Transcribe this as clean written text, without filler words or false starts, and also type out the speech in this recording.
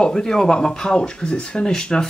Video about my pouch because it's finished and I